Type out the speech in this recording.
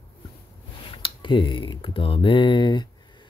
오케이. 그 다음에.